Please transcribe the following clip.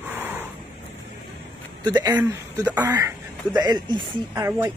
To the M, to the R, to the L, E, C, R, Y,